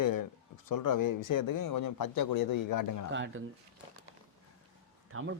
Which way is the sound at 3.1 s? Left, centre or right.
Right.